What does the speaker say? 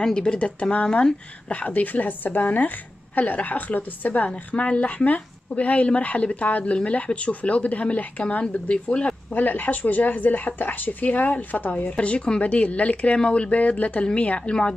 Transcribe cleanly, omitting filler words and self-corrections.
عندي بردت تماما، رح أضيف لها السبانخ. هلأ رح أخلط السبانخ مع اللحمة، وبهاي المرحلة بتعادلوا الملح، بتشوفوا لو بدها ملح كمان بتضيفوا لها. وهلأ الحشوة جاهزة لحتى أحشي فيها الفطاير. فرجيكم بديل للكريمة والبيض لتلميع المعجنات.